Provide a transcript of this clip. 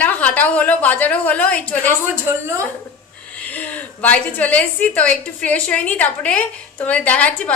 হাঁটাও হলো, বাজারও হলো, এই চলে এসেছি, ঝরলো, বাড়িতে চলে এসেছি। তো একটু ফ্রেশ হয়নি, তারপরে তোমাদের দেখাচ্ছি।